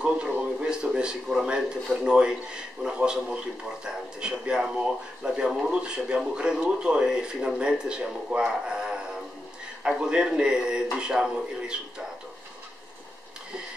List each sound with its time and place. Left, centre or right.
0.0 s speech: centre